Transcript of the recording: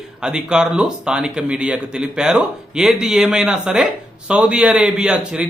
అధికారులు స్థానిక మీడియాకు తెలిపారు. ఏది ఏమైనా సరే సౌదీ అరేబియా చరిత్ర.